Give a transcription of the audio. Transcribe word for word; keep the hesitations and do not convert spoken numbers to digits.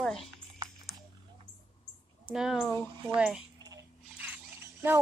Way. No way. No.